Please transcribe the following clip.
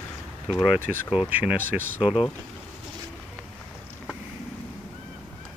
The variety is called Chinensis Solo.